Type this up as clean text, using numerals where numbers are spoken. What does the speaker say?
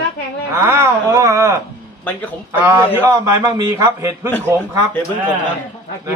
อ้าวโอ้ มันก็ขม พี่อ้อมใบมั่งมีครับเห็ดพึ่งขมครับ เห็ดพึ่งขมครับ